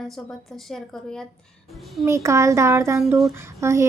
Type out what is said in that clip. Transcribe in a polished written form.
सोबत शेअर करूयात. मी काल डाळ तांदूळ हे.